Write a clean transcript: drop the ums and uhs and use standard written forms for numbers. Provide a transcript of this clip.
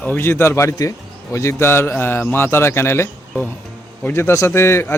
অভিজিৎদার বাড়িতে, অভিজিৎদার মা তারা ক্যানেলে। তো অভিজিৎদার সাথে।